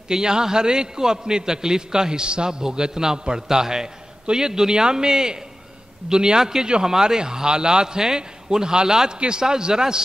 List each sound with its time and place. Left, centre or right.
0.1 s a man's voice: centre